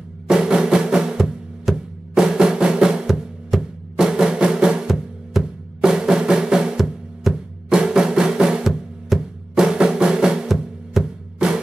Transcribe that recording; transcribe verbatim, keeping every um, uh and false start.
(no speech)